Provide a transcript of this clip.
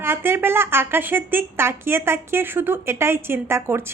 রাতের বেলা আকাশের দিক তাকিয়ে তাকিয়ে শুধু এটাই চিন্তা করছি।